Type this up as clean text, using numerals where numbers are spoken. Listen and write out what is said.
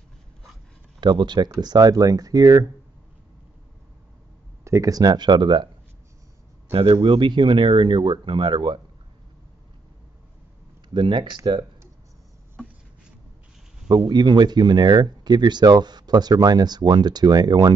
Double check the side length here. Take a snapshot of that. Now there will be human error in your work no matter what. The next step, but even with human error, give yourself plus or minus 1 to 2, 1